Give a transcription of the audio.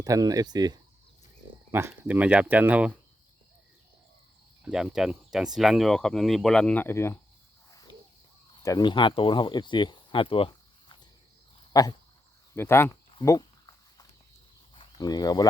ท่าน FC มาเดี๋ยวมายามจันครับ ยามจันจันศิลันอยู่ครับนี่โบราณนะ FC นะ จันมีห้าตัวนะครับ FC ห้าตัว ไป เดินทางบุก นี่ก็โบราณ